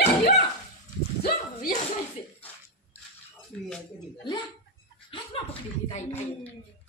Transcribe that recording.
જો, વયા જાય છે. લે, હાથમાં પકડી લીધા એ ભાઈએ.